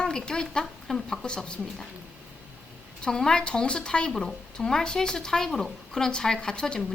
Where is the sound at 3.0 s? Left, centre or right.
Centre.